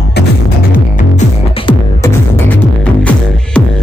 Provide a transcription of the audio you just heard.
(no speech)